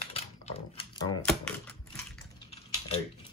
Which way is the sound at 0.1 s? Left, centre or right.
Centre.